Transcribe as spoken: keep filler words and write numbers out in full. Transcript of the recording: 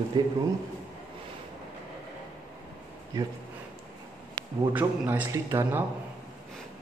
The bedroom, you have wardrobe nicely done up.